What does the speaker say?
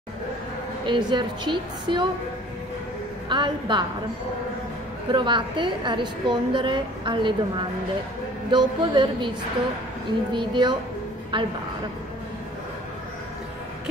Esercizio al bar. Provate a rispondere alle domande dopo aver visto il video al bar.